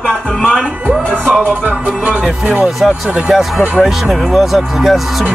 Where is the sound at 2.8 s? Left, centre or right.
Centre.